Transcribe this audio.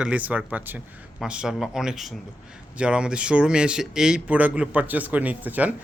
Less work পাচ্ছেন, মাশাআল্লাহ অনেক সুন্দর। যারা আমাদের শোরুমে এসে এই প্রোডাক্টগুলো পারচেস করে নিতে চান।